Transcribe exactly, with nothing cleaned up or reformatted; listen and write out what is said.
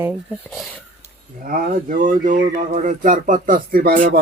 ह्या जवळजवळ माका वाटतं चार पाच तास तरी माझ्या.